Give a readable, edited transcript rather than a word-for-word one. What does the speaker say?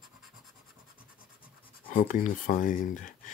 Hoping to find